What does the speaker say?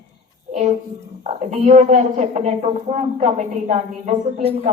DO గారు చెప్పినట్టు food committee కానీ, డిసిప్లిన్.